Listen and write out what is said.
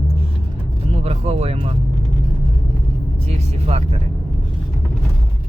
Тому враховуємо ці всі фактори.